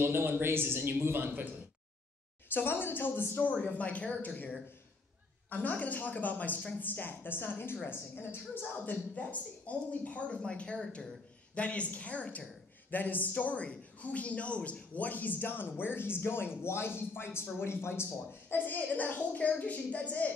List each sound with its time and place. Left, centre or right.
0.0 s a man's voice: right
2.5 s speech: left
3.3 s a woman's voice: left
9.1 s a woman's voice: left; by 11.1 s centre
11.5 s a woman's voice: left
18.5 s a woman's voice: left